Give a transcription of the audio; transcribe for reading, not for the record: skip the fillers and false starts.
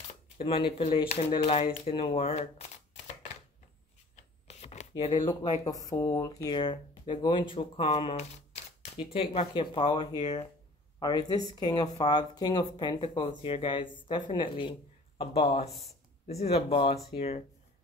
The manipulation, the lies didn't work. Yeah, they look like a fool here. They're going through karma. You take back your power here. Or is this King of Pentacles here, guys? Definitely a boss. This is a boss here.